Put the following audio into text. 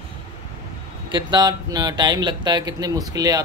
कितना टाइम लगता है, कितनी मुश्किलें।